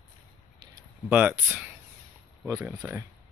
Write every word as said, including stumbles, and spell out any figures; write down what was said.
But what was I gonna say?